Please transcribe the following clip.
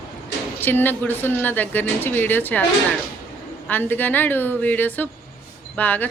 చిన్న గుడిసున్న దగ్గర నుంచి వీడియోస్ చేస్తున్నాడు. అందుకని ఆడు వీడియోస్ బాగా.